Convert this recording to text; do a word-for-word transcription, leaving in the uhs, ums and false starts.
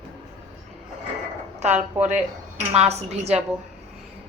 তারপরে মাছ ভিজাবো।